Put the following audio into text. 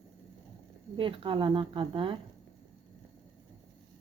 Bir kalana kadar.